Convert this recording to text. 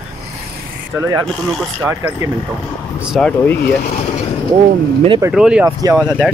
चलो यार मैं तुम लोगों को स्टार्ट करके मिलता हूँ। स्टार्ट हो ही गई है। ओ मैंने petrol he of किया हुआ था, दैट्स.